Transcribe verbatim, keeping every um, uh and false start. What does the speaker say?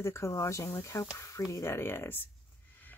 The collaging, look how pretty that is.